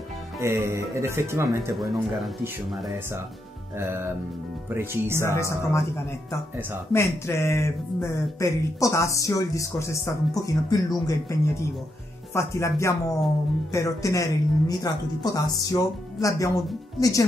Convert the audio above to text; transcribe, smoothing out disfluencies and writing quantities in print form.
Ed effettivamente poi non garantisce una resa precisa, una resa cromatica netta. Esatto. Mentre per il potassio il discorso è stato un pochino più lungo e impegnativo. Infatti l'abbiamo, per ottenere il nitrato di potassio, l'abbiamo leggermente